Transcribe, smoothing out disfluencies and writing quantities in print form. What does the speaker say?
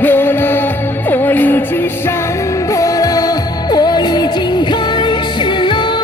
过了，我已经伤过了，我已经开始了。